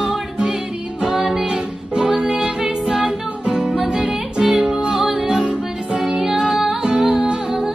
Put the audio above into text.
تیری ماں دے بولے وے سانوں مندڑے جے بول امبرسریا۔